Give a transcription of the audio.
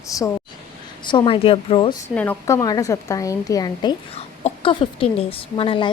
So my dear bros, నేను ఒక్క మాట చెప్తా, ఏంటి అంటే ఒక్క 15 డేస్ మన లైఫ్.